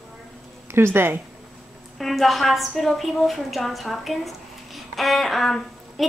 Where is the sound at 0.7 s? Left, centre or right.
Right.